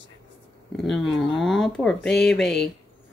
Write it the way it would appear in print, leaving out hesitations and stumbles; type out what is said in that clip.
No, poor baby.